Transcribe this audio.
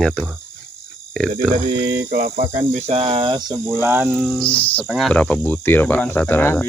Tuh. Jadi dari kelapa kan bisa sebulan setengah. Berapa butir, Pak, rata-rata?